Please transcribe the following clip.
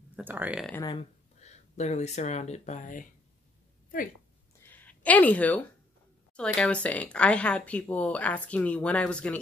That's Aria, and I'm literally surrounded by three. Anywho, so like I was saying, I had people asking me when I was going to